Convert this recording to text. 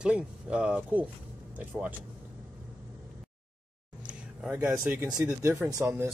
Clean, cool. Thanks for watching. All right, guys, so you can see the difference on this.